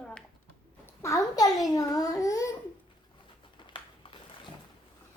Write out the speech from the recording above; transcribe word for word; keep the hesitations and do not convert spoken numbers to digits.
다음 젤리는.